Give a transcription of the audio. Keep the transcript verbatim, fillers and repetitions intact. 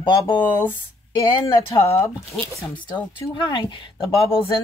Bubbles in the tub. Oops, I'm still too high. The bubbles in